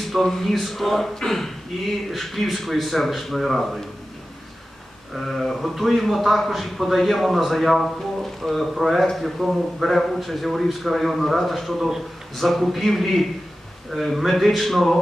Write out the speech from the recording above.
Містом Нізко і Шклівською селищною радою. Готуємо також і подаємо на заявку проект, в якому бере участь Яворівська районна рада щодо закупівлі медичного